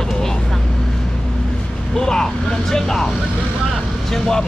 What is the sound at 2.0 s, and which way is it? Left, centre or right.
Speech, centre.